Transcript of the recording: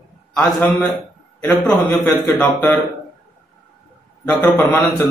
आज हम electro homeopath के डॉक्टर परमानंद।